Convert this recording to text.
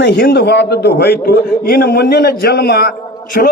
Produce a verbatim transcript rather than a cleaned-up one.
ಹಿಂದೆ ಹೋದದ್ದು ಹೋಯ್ತು, ಇನ್ನು ಮುಂದಿನ ಜನ್ಮ ಚಲೋ.